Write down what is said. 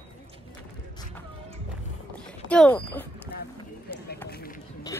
Don't.